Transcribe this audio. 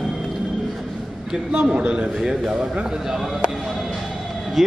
कितना मॉडल है भैया जावा का? सर जावा का 3 मॉडल है। ये।